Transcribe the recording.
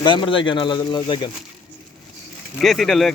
ভাই, আমরা যাই না, যাই। কেসিটা লয়ে।